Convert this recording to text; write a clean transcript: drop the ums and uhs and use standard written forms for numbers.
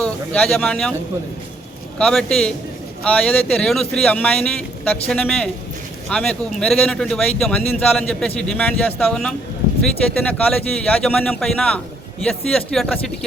యాజమాన్యం కాబట్టి ఏదైతే రేణుశ్రీ అమ్మాయిని తక్షణమే ఆమెకు మెరుగైనటువంటి వైద్యం అందించాలని చెప్పేసి డిమాండ్ చేస్తూ ఉన్నాం. శ్రీ చైతన్య కాలేజీ యాజమాన్యం పైన SC/ST atrocity.